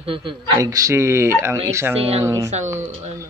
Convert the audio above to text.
Maigsi ang isang Maiksi ang isang ano.